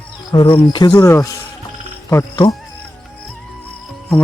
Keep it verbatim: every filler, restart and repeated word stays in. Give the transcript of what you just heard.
খেজুরের রস পাড়তো।